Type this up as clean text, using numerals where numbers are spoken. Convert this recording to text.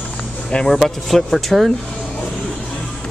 And we're about to flip for turn.